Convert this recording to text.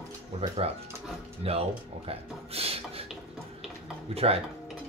What if I crouch? No? Okay. We tried.